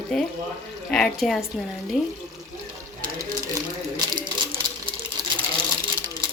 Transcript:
అయితే యాడ్ చేస్తున్నానండి.